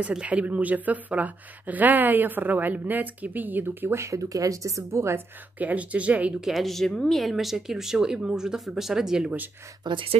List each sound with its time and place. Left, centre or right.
0.1 s speech: centre; by 4.0 s right
4.0 s speech: right
5.6 s speech: right
6.4 s speech: centre